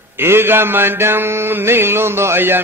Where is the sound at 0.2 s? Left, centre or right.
Right.